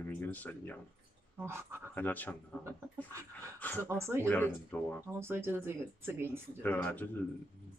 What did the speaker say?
明跟神一样，还是要呛他。哦，所以无聊就是很多啊。哦，所以就是这个意思，对啊，就是。